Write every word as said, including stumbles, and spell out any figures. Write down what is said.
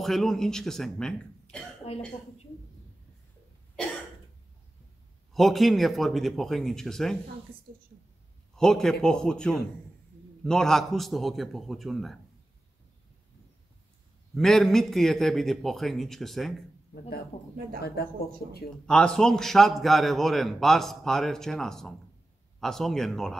Փոխելուն ինչ կըսենք մենք։ Այլափոխություն։ Հոգին երբ որ պիտի փոխենք, ինչ կըսենք։ Հանգստություն։ Հոգեփոխություն։ Նոր հագուստը հոգեփոխությունն է։ Մեր միտքը եթե պիտի փոխենք, ինչ կըսենք։ Մտափոխություն։ Ասոնք շատ կարևոր են, պարզ բառեր չեն ասոնք։ Ասոնք են նոր։